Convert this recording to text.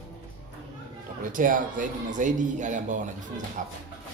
Tutakuletea zaidi na zaidi yale ambayo wanajifunza hapa.